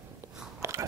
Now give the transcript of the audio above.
I